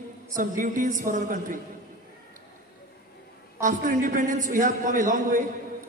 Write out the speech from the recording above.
Some duties for our country. After independence, we have come a long way.